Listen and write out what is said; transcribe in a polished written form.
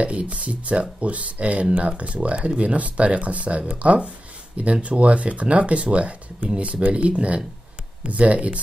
زائد 6 أس n ناقص 1 بنفس الطريقة السابقة. إذا توافق ناقص 1 بالنسبة ل2 زائد.